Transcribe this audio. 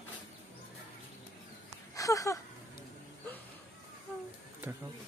তাকাও।